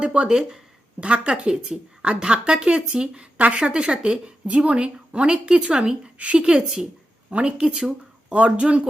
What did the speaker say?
পদে ধাক্কা খেয়েছি, আর ধাক্কা খেয়েছি তার সাথে সাথে জীবনে অনেক কিছু আমি শিখেছি, অনেক কিছু অর্জন।